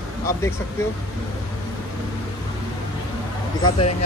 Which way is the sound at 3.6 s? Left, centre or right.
Centre.